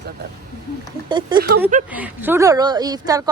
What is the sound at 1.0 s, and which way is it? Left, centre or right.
A woman's voice, centre.